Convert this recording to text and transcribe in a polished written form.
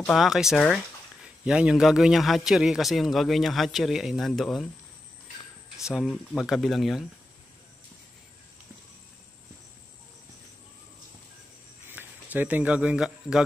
Pa kay sir. Yan yung gagawin niyang hatchery, kasi yung gagawin niyang hatchery ay nandoon sa magkabilang yon. So ito yung gagawin.